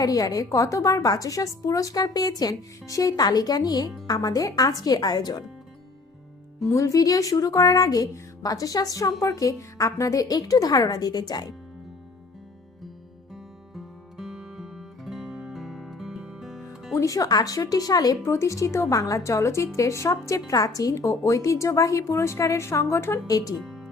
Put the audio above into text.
ক্যারিয়ারে কতবার বাচসাস পুরস্কার পেয়েছেন সেই তালিকা নিয়ে আমাদের আজকের আয়োজন। মূল ভিডিও শুরু করার আগে বাচসাস সম্পর্কে আপনাদের একটু ধারণা দিতে চাই। 1968 সালে প্রতিষ্ঠিত বাংলা চলচ্চিত্রের সবচেয়ে প্রাচীন ও ঐতিহ্যবাহী পুরস্কারের সংগঠন এটি।